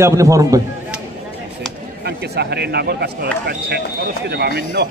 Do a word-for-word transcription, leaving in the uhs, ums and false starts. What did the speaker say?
अपने फॉर्म पे। अंक के सहारे नागौर का स्कोर का छह और उसके जवाब में नौ।